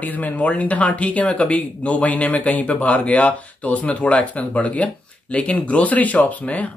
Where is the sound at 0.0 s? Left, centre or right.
Left.